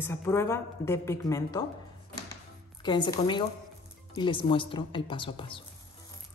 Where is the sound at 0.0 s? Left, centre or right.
Centre.